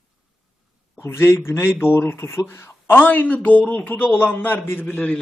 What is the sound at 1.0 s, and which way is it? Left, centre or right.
A man's voice, left.